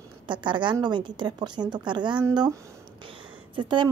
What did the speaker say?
Está cargando, 23% cargando. Se está